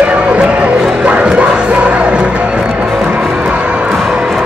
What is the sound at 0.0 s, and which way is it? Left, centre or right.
Music, right.